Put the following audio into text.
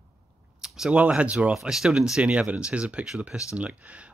So while the heads were off, I still didn't see any evidence. Here's a picture of the piston, look.